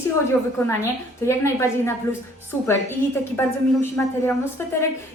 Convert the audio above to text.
Jeśli chodzi o wykonanie, to jak najbardziej na plus, super. I taki bardzo milusi materiał, no sweterek.